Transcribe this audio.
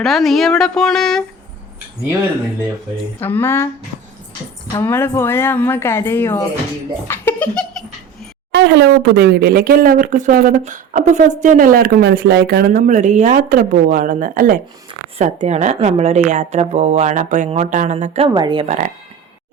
എടാ, നീ എവിടെ പോണ്? നീ വരുന്നില്ലേ അപ്പഴേ? അമ്മ, നമ്മള് പോയാ അമ്മ കരയോ? ഹായ്, ഹലോ, പുതിയ വീഡിയോയിലേക്ക് എല്ലാവർക്കും സ്വാഗതം. അപ്പോൾ ഫസ്റ്റ് തന്നെ എല്ലാവർക്കും മനസ്സിലായി കാണും നമ്മളൊരു യാത്ര പോവാണെന്ന്, അല്ലേ? സത്യമാണ്, നമ്മളൊരു യാത്ര പോവാണ്. അപ്പോൾ എങ്ങോട്ടാണെന്നൊക്കെ വഴിയെ പറയാം.